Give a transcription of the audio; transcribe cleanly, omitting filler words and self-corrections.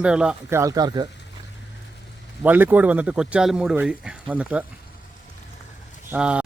ഉള്ള ഒക്കെ ആൾക്കാർക്ക് വള്ളിക്കോട് വന്നിട്ട് കൊച്ചാലുമൂട് വഴി വന്നിട്ട്.